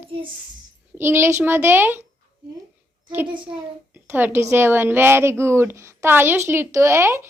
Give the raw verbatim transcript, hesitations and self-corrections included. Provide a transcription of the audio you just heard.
इंग्लिशमध्ये? Thirty seven. Thirty seven, very good. तर आयुष लिहितोय.